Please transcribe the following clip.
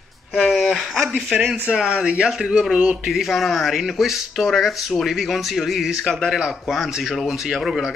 A differenza degli altri due prodotti di Fauna Marin, questo, ragazzuoli, vi consiglio di riscaldare l'acqua, anzi ce lo consiglia proprio la